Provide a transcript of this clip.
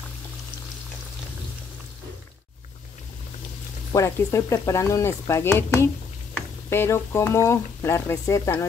Por aquí estoy preparando un espagueti, pero como la receta no